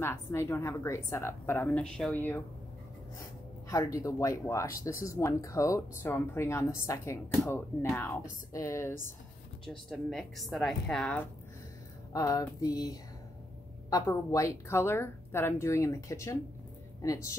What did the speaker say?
Mess and I don't have a great setup, but I'm going to show you how to do the whitewash. This is one coat, so I'm putting on the second coat now. This is just a mix that I have of the upper white color that I'm doing in the kitchen, and it's